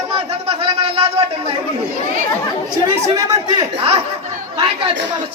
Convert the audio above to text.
माणसात बसायला मला लाज वाटत नाही. शिवी शिवी म्हणते. हा? काय काय तुम्हाला?